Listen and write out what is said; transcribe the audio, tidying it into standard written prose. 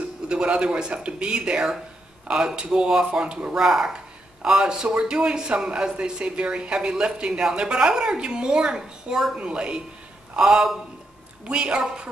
That would otherwise have to be there to go off onto Iraq. So we're doing some, as they say, very heavy lifting down there. But I would argue more importantly, we are